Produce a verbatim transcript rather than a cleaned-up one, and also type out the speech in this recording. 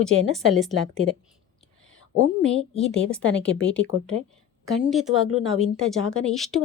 ಪೂಜೆಯನ್ನು ಸಲ್ಲಿಸಲಾಗ್ತಿದೆ. ಒಮ್ಮೆ ಈ ದೇವಸ್ಥಾನಕ್ಕೆ ಭೇಟಿ ಕೊಟ್ಟರೆ ಖಂಡಿತವಾಗ್ಲೂ ನಾವು ಇಂಥ ಜಾಗನ ಇಷ್ಟು.